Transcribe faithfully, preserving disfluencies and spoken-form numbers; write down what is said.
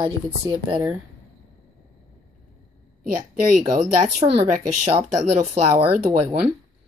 You could see it better. Yeah, there you go. That's from Rebecca's shop, that little flower, the white one.